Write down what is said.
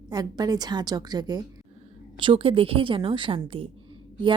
একবারে ঝাঁ চকচকে, চোখে দেখেই যেন শান্তি।